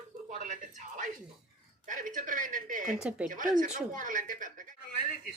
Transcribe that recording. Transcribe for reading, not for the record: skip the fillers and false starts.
కోడలంటే చాలా ఇష్టం. కానీ విచిత్రం ఏంటంటే కొంచెం పెట్టి చివరి చిన్న ఉంచు. కోడలంటే పెద్దగా.